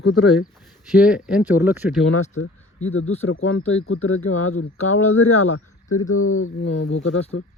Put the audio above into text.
कुत्रं आहे हे यांच्यावर लक्ष ठेवून असतं. इथं दुसरं कोणतंही कुत्रं किंवा अजून कावळा जरी आला तरी तो भुकत असतो.